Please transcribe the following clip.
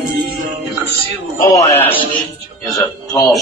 You could feel. All I ask is a tall.